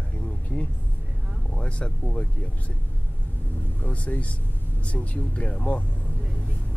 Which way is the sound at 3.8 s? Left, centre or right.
Left.